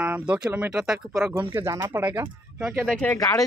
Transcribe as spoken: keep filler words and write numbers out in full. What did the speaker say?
दो किलोमीटर तक पूरा घूम के जाना पड़ेगा, क्योंकि देखिए गाड़ी।